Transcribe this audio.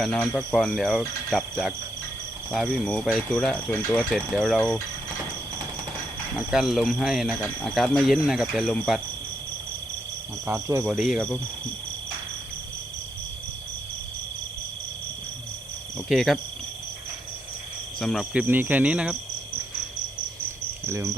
นอนพักผ่อนเดี๋ยวกลับจาก พาพี่หมูไปธุระส่วนตัวเสร็จเดี๋ยวเรา มากั้นลมให้นะครับ อากาศไม่เย็นนะครับ แต่ลมปัด อากาศช่วยพอดีครับผม โอเคครับ สำหรับคลิปนี้แค่นี้นะครับ อย่าลืม